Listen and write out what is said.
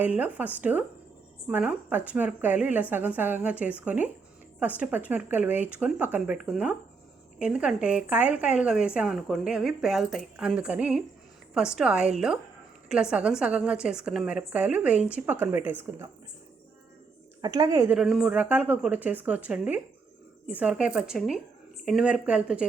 ఆయిల్లో ఫస్ట్ మనం పచ్చిమిరపకాయలు ఇలా సగం సగంగా చేసుకొని ఫస్ట్ పచ్చిమిరపకాయలు వేయించుకొని పక్కన పెట్టుకుందాం. ఎందుకంటే కాయలు కాయలుగా వేసామనుకోండి అవి పేలుతాయి. అందుకని ఫస్ట్ ఆయిల్లో ఇట్లా సగం సగంగా చేసుకున్న మిరపకాయలు వేయించి పక్కన పెట్టేసుకుందాం. అట్లాగే ఇది 2-3 రకాలుగా కూడా చేసుకోవచ్చండి. ఈ సొరకాయ పచ్చడిని ఎండుమిరపకాయలతో.